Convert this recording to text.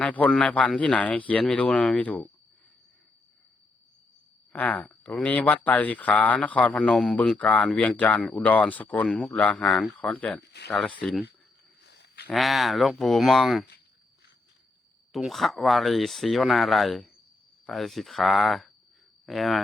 นายพลนายพันที่ไหน เขียนไม่รู้นะไม่ถูก ตรงนี้วัดไตรสิกขานครพนม บึงกาฬเวียงจันทน์อุดรสกลมุกดาหารขอนแก่นกาฬสินธุ์ หลวงปู่มอง ตุงคะวารีศรีวนาลัย ไตรสิกขา ใช่ไหม